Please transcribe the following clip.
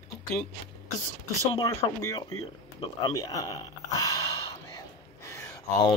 Can somebody help me out here? But I mean, man, I don't.